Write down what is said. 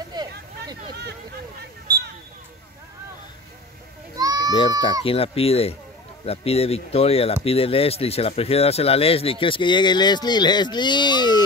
Berta, ¿quién la pide? La pide Victoria, la pide Leslie, se la prefiere dársela a Leslie. ¿Crees que llegue Leslie? ¡Leslie!